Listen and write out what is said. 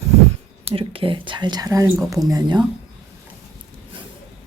이렇게 잘 자라는 거 보면요.